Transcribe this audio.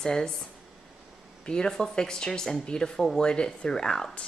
Beautiful fixtures and beautiful wood throughout.